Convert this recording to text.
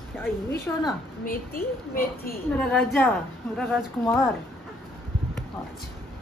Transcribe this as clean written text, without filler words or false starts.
आई मेरी सोना। मेथी, मेथी। मेरा राजा, मेरा राजकुमार। अच्छा।